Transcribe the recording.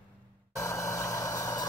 (no speech)